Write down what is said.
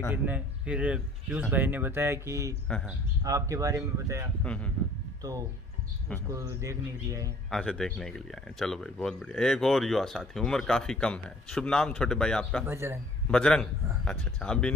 लेकिन फिर पीयूष भाई ने बताया कि आपके बारे में बताया, तो उसको देखने के लिए आए। अच्छा, देखने के लिए आए। चलो भाई, बहुत बढ़िया। एक और युवा साथी, उम्र काफी कम है। शुभ नाम छोटे भाई आपका? बजरंग। बजरंग, अच्छा, आप भी।